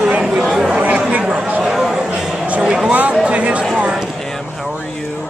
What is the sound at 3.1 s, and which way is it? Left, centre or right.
Speech, right.